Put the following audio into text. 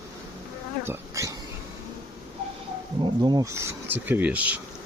Так. Ну, думав, цікавіше.